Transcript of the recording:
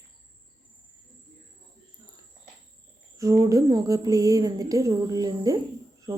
Road முகப்புலேயே வந்துட்டு ரோடுலேருந்து.